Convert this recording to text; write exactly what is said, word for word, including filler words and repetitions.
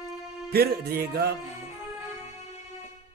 फिर रेगा।